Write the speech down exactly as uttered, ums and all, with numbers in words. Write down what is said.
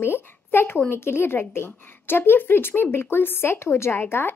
में सेट होने के लिए रख दें। जब ये फ्रिज में बिल्कुल सेट हो जाएगा।